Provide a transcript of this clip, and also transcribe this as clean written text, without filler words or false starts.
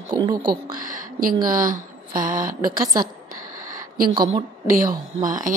Cũng lưu cục nhưng và được cắt giật. Nhưng có một điều mà anh.